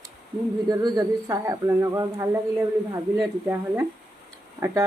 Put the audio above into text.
মোৰ ভিডিঅ'টো যদি চাই আপোনালোকৰ ভাল লাগিলে বুলি ভাবিলে, তেতিয়াহ'লে এটা।